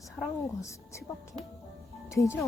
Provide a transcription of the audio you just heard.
사랑과 스츠바킨? 돼지랑.